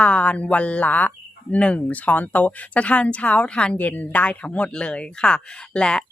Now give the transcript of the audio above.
านวันละ 1 ช้อนโต๊ะ จะทานเช้าทานเย็นได้ทั้งหมดเลยค่ะ และ